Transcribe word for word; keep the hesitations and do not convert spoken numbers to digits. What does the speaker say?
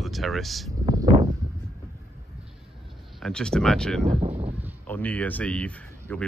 The terrace. And just imagine on New Year's Eve, you'll be